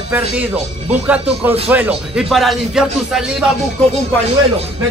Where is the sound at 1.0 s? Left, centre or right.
Centre.